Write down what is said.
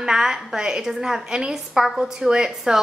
Matte, but it doesn't have any sparkle to it, so